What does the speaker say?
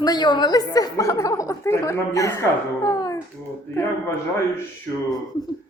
Знайомилися, пане Володимире. Так вона мені розказувала. Ой. От, я вважаю, що